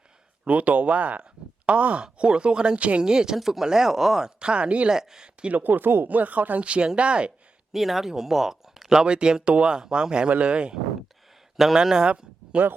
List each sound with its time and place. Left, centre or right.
0.4 s speech: right
3.0 s speech: centre
4.4 s speech: right
4.9 s speech: centre
5.5 s speech: right
6.1 s speech: right
7.7 s speech: centre; by 10.8 s right
11.5 s speech: centre
12.6 s speech: right